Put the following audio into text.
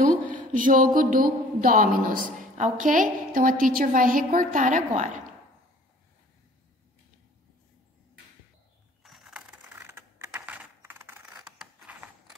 Do jogo do Dominos, ok? Então, a teacher vai recortar agora.